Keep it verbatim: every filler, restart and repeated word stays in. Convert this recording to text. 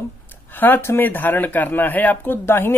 हाथ में धारण करना है आपको, दाहिने।